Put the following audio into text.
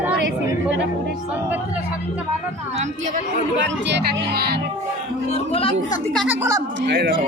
মাম্পি আবার চুল বাঁধছে কাকিমা। গোলাপ।